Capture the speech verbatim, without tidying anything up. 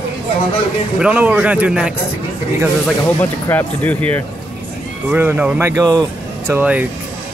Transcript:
We don't know what we're gonna do next because there's like a whole bunch of crap to do here. But we don't know. We might go to like.